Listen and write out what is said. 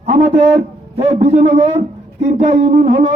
আমাদের এই বিজয়নগর তিনটা ইউনিয়ন হলো।